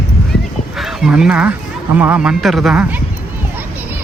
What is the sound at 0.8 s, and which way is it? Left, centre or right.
Speech, centre.